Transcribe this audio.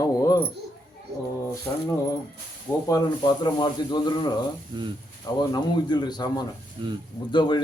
ನಾವು ಸಣ್ಣ ಗೋಪಾಲನ ಪಾತ್ರ ಮಾಡ್ತಿದ್ವು ಅಂದ್ರೂ ಅವಾಗ ನಮಗೂ ಇದ್ದಿಲ್ಲ ರೀ ಸಾಮಾನು. ಮುದ್ದಬಳ್ಳಿ.